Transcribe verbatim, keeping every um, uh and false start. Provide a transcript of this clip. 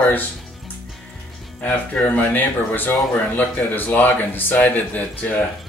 After my neighbor was over and looked at his log and decided that uh,